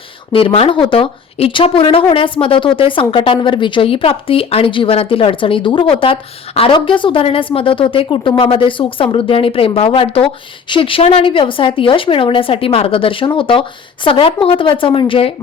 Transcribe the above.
निर्माण होतं. इच्छा पूर्ण होण्यास मदत होते. संकटांवर विजयी प्राप्ती आणि जीवनातील अडचणी दूर होतात. आरोग्य सुधारण्यास मदत होते. कुटुंबामध्ये सुख, समृद्धी आणि प्रेमभाव वाढतो. शिक्षण आणि व्यवसायात यश मिळवण्यासाठी मार्गदर्शन होतं. सगळ्यात महत्त्वाचं म्हणजे.